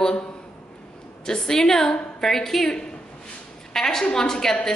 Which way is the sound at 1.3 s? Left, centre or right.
Centre.